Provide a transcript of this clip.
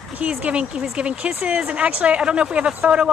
He was giving kisses, and actually, I don't know if we have a photo.